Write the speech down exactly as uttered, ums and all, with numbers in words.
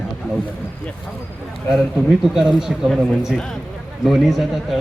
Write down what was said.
हात लावू नका, कारण तुम्ही तुकाराम शिकवणं म्हणजे लोणी जाता तळा.